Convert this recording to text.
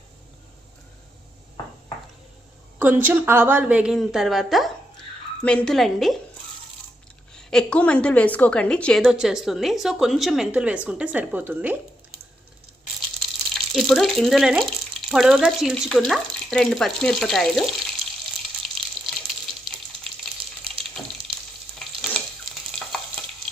కొంచెం ఆవాలు వేగిన తర్వాత మెంతులండి. ఎక్కువ మెంతులు వేసుకోకండి, చేదొచ్చేస్తుంది. సో కొంచెం మెంతులు వేసుకుంటే సరిపోతుంది. ఇప్పుడు ఇందులోనే పొడవుగా చీల్చుకున్న 2 పచ్చిమిరపకాయలు,